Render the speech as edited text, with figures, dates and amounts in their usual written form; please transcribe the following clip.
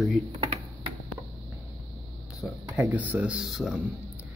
So Pegasus.